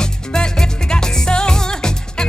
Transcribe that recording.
But if you got soul and